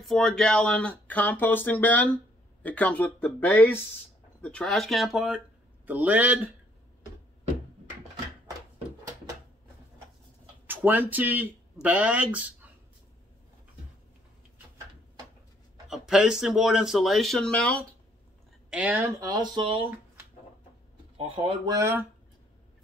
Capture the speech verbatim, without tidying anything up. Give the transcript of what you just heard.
Four gallon composting bin. It comes with the base, the trash can part, the lid, twenty bags, a pasting board insulation mount, and also a hardware.